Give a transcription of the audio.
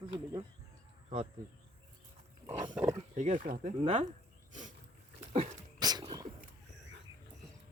চলে যাও। সত্যি ঠিক আছে হাতে। না।